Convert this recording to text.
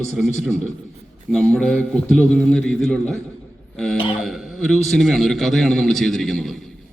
ശ്രമിച്ചിട്ടുണ്ട്. നമ്മുടെ കൊത്തിലൊതുങ്ങുന്ന രീതിയിലുള്ള ഒരു സിനിമയാണ്, ഒരു കഥയാണ് നമ്മൾ ചെയ്തിരിക്കുന്നത്.